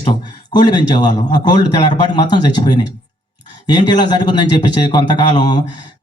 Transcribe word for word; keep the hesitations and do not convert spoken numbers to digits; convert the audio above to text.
ఇష్టం. కోళ్ళు పెంచేవాళ్ళం. ఆ కోళ్ళు తెల్లారిపాటికి మొత్తం చచ్చిపోయినాయి. ఏంటి ఇలా జరుగుతుందని చెప్పేసి కొంతకాలం.